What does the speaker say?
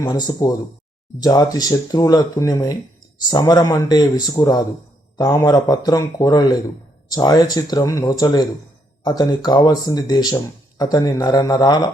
మనసు పోదు. జాతి శత్రువుల తునిమై సమరమంటే విసుగురాదు. తామర పత్రం కోరలేదు, ఛాయాచిత్రం నోచలేదు. అతనికి కావాల్సింది దేశం, అతని నరనరాల.